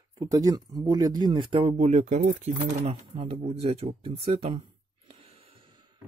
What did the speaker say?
Тут один более длинный, второй более короткий. Наверное, надо будет взять его пинцетом.